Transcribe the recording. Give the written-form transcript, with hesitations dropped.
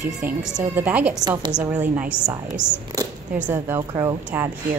Few things. So the bag itself is a really nice size. There's a Velcro tab here.